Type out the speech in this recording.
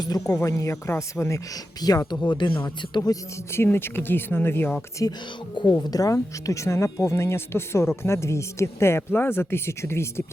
Роздруковані якраз вони 5.11. Ці ціннички, дійсно нові акції. Ковдра, штучне наповнення 140 на 200, тепла за 1200.